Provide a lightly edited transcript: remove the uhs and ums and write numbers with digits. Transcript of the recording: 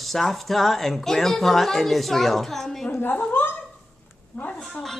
Savta and Grandpa in Israel. Another one? Why the song?